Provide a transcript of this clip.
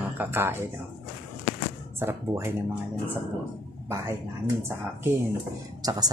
Kakain. Oh. Sarap buhay ng mga yan sa bahay namin, sa akin, tsaka sa